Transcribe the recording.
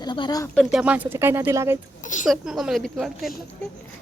चला बरं, पण त्या माणसाच्या काय नादी लागायचं? सर, मला भीती वाटते.